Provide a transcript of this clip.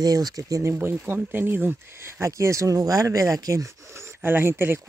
Videos que tienen buen contenido. Aquí es un lugar, ¿verdad? Que a la gente le